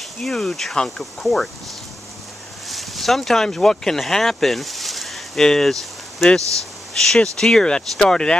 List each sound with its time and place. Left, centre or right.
0.2 s speech: centre
2.7 s speech: centre